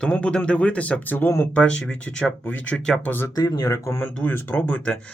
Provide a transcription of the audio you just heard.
Тому будемо дивитися. В цілому перші відчуття позитивні. Рекомендую, спробуйте.